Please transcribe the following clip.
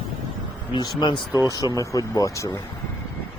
Більш-менш з того, що ми хоч бачили.